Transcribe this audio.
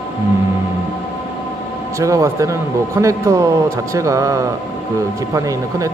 제가 봤을 때는 뭐 커넥터 자체가 그 기판에 있는